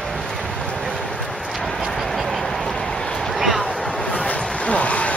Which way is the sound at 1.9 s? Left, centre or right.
Centre.